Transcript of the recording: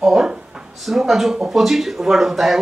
और स्लो का जो अपोजिट वर्ड होता है।